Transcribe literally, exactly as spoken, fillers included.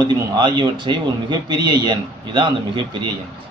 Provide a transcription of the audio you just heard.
மூணு ஆகியவற்றை ஒரு மிகப்பெரிய எண். இதுதான் அந்த மிகப்பெரிய எண்.